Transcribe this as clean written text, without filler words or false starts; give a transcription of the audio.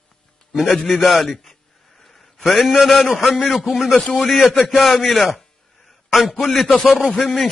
من أجل ذلك فإننا نحملكم المسؤولية كاملة عن كل تصرف من.